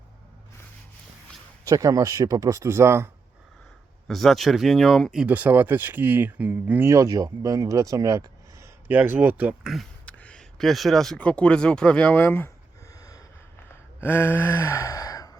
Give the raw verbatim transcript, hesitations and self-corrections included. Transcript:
Czekam, aż się po prostu za, zaczerwienią i do sałateczki miodzio. Będą wlecą jak, jak złoto. Pierwszy raz kukurydzę uprawiałem. Eee,